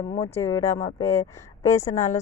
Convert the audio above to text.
மூச்சு விடாமல் பேசினாலும்.